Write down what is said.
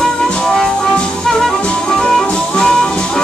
(no speech)